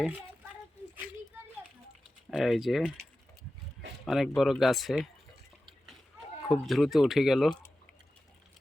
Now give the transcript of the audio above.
এই যে অনেক বড় গাছে খুব দ্রুত উঠে গেল।